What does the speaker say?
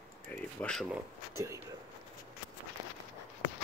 Elle est vachement terrible.